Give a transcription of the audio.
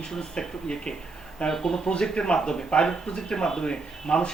Insurance sector ইয়েকে কোনো প্রজেক্টের মাধ্যমে, পাইলট প্রজেক্টের মাধ্যমে মানুষ।